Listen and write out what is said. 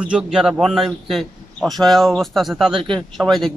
দুর্যোগ যারা বন্যার ভিতরে অসহায় অবস্থা আছে তাদেরকে সবাই দেখবে।